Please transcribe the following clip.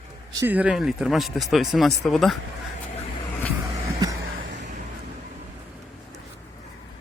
6 гривень літр, бачите, 118 вода.